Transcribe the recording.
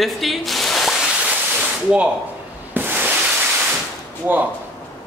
50? Whoa. Whoa.